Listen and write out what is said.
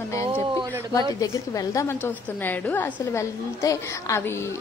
ఉన్నాయని చెప్పి వాటి దగ్గరికి వెళ్దామని చూస్తున్నాడు. అసలు వెళ్తే అవి